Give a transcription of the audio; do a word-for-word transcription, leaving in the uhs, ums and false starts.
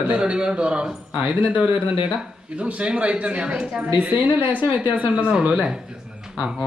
Readymade ഡോറാണ്. ആ, ഇതിനെന്താ വില വരുന്നുണ്ട് ചേട്ടാ? ഇതും സെയിം റേറ്റ് തന്നെയാണ്. ഡിസൈന് ലേശം വ്യത്യാസം ഉണ്ടെന്നേ ഉള്ളൂ അല്ലേ? ആ.